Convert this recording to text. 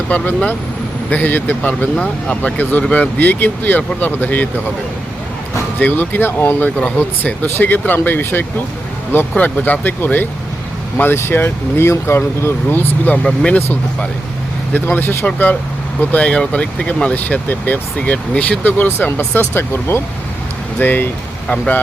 পারবেন না, দেখে যেতে পারবেন না, আপনাকে জরিমানা দিয়ে কিন্তু এয়ারপোর্ট তারপর দেখে যেতে হবে, যেগুলো কিনা অনলাইন করা হচ্ছে। তো সেক্ষেত্রে আমরা এই বিষয়ে একটু লক্ষ্য রাখবো, যাতে করে মালয়েশিয়ার নিয়ম কানুনগুলো, রুলসগুলো আমরা মেনে চলতে পারি। যেহেতু মালয়েশিয়া সরকার গত 11 তারিখ থেকে মালয়েশিয়াতে ভেপ সিগারেট নিষিদ্ধ করেছে, আমরা চেষ্টা করব যে আমরা।